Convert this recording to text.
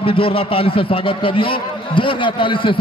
जोरदार ताली से स्वागत करियो, जोरदार ताली से।